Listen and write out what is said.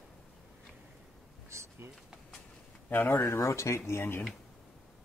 Now, in order to rotate the engine,